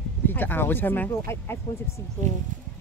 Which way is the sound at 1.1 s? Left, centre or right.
Left.